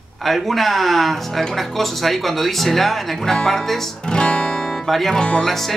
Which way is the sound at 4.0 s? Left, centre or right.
Left.